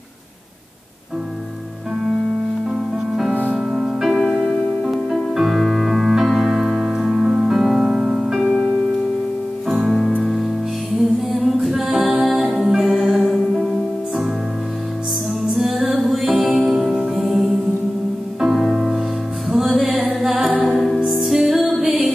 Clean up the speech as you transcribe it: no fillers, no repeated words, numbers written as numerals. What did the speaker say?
Hear them cry out, songs of weeping, for their lives to be.